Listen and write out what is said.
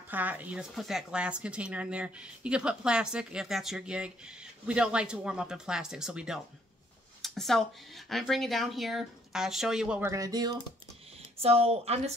Pot. You just put that glass container in there. You can put plastic if that's your gig. We don't like to warm up in plastic, so we don't. So I'm gonna bring it down here. I'll show you what we're gonna do. So I'm just